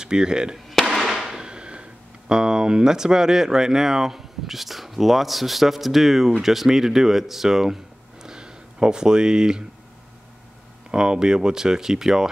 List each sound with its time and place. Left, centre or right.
0.0 s speech: centre
0.9 s firecracker: centre
1.4 s speech: centre
10.9 s speech: centre